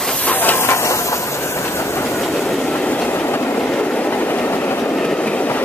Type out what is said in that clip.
(no speech)